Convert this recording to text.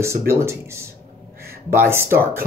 Disabilities. By stark